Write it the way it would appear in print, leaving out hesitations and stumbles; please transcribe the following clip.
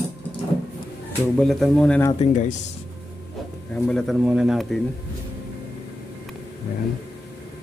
So balatan muna natin guys. Ayan, balatan muna natin. Ayan.